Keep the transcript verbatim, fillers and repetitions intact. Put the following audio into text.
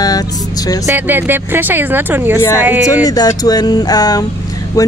Stressful. The, the, the pressure is not on your side. yeah, It's only that when um, when.